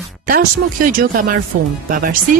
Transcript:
Tashmë kjo gjë ka marrë fund, pavarësisht.